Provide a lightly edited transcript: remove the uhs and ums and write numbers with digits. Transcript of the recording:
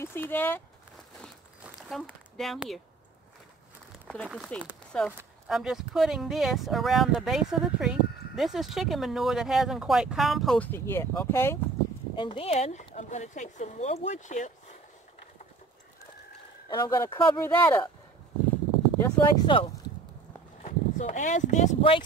You see that? Come down here so they can see. So I'm just putting this around the base of the tree. This is chicken manure that hasn't quite composted yet, okay? And then I'm going to take some more wood chips and I'm going to cover that up, just like so. So as this breaks